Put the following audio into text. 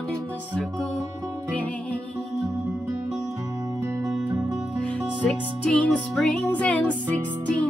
In the circle game. 16 springs and 16